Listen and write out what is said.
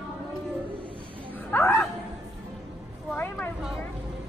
Why am I weird?